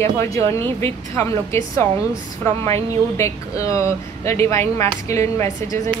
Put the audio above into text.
For journey with हम लोग के songs from my new deck, the Divine Masculine Messages in.